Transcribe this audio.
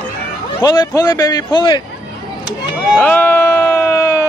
Pull it, pull it, baby, pull it. Oh!